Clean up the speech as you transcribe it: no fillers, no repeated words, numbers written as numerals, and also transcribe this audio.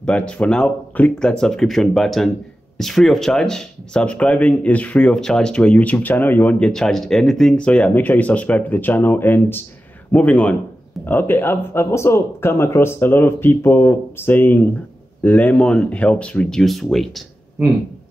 But for now, click that subscription button. It's free of charge. Subscribing is free of charge to a YouTube channel. You won't get charged anything. So yeah, make sure you subscribe to the channel. And moving on. Okay, I've also come across a lot of people saying lemon helps reduce weight.